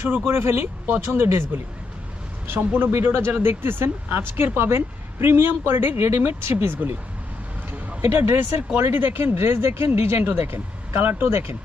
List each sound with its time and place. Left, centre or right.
0.3 s speech: right
1.1 s speech: right
2.5 s speech: right
5.2 s speech: right
8.0 s speech: right
8.3 s speech: right
8.8 s speech: right
10.4 s speech: right